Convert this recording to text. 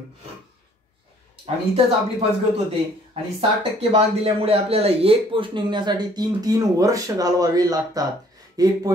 आणि इथंच आपली फसगत होते. आणि 60% भाग दिल्यामुळे आपल्याला एक पोस्ट निघण्यासाठी 3-3 वर्ष घालवावे लागतात. एक पोस्ट.